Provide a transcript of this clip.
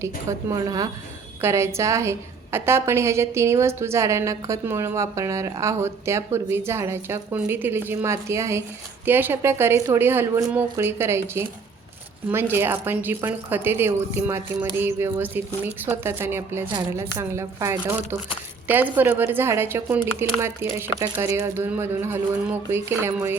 खत म्हणून हा करायचा आहे. आता आपण ह्या ज्या तिन्ही वस्तू झाडांना खत म्हणून वापरणार आहोत, त्यापूर्वी झाडाच्या कुंडीतील जी माती आहे ती अशा प्रकारे थोडी हलवून मोकळी करायची. म्हणजे आपण जी पण खते देऊ ती मातीमध्ये व्यवस्थित मिक्स होतात आणि आपल्या झाडाला चांगला फायदा होतो. त्याचबरोबर झाडाच्या कुंडीतील माती अशा प्रकारे अधूनमधून हलवून मोकळी केल्यामुळे.